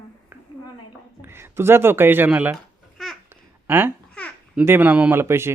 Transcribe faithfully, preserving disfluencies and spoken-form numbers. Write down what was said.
तू जातो का यश आणायला? हा, दे म्हणा मग मला पैसे.